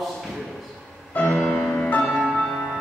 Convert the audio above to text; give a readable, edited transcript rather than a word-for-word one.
Securities.